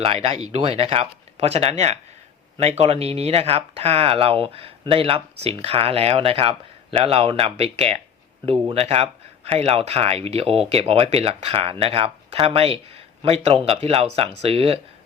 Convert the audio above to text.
ไลน์ได้อีกด้วยนะครับ เพราะฉะนั้นเนี่ย ในกรณีนี้นะครับ ถ้าเราได้รับสินค้าแล้วนะครับ แล้วเรานำไปแกะดูนะครับ ให้เราถ่ายวิดีโอเก็บเอาไว้เป็นหลักฐานนะครับ ถ้าไม่ตรงกับที่เราสั่งซื้อ